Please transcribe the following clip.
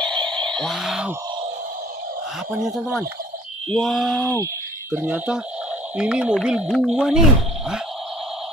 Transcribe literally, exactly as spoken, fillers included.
Wow, apa nih ya teman-teman? Wow, ternyata ini mobil buah nih. Hah?